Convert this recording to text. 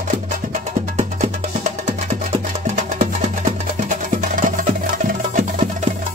(no speech)